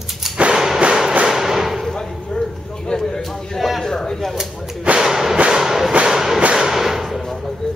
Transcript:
Set them up like this.